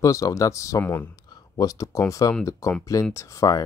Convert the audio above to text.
Purpose of that summon was to confirm the complaint filed.